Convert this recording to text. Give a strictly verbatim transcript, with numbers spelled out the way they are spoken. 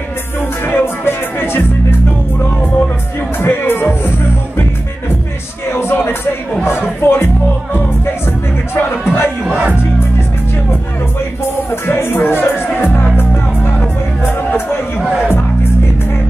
The new bills, bad bitches in the nude, all on a few pills. Triple beam in the fish scales on the table. The forty-four long case a nigga try to play you. Cheaper just to kill him than to wait for him to pay you. Thirsty to knock him out, gotta wait for them to weigh you. Pockets getting heavy.